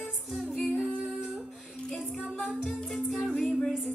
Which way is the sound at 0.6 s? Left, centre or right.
Centre.